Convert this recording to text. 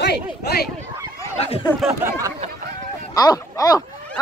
เฮ้ย เฮ้ย เอา เอา